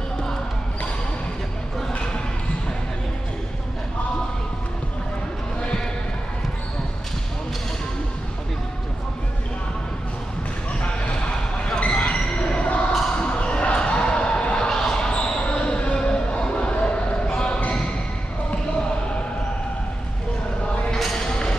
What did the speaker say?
係連住。我哋連續。